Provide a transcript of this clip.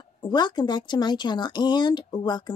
Welcome back to my channel and welcome.